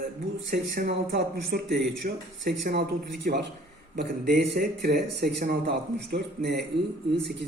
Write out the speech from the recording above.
Bu 8664 diye geçiyor. 8632 var. Bakın DS-8664 NI I8.